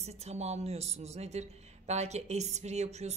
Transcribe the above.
Tamamlıyorsunuz. Nedir? Belki espri yapıyorsunuz.